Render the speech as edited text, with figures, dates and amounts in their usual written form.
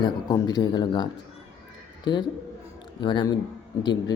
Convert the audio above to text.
দেখো কমপ্লিট হয়ে গেল গাছ, ঠিক আছে। এবারে আমি ডিপ।